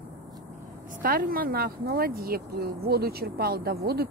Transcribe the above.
Старый монах на ладье плыл, воду черпал да воду.